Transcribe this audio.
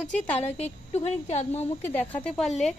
তার আগে একটুখানি চাঁদ মামুকে দেখাতে পারলে।